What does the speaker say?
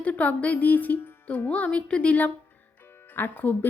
টক দই দিয়েছি, তবুও আমি একটু দিলাম। আর খুব।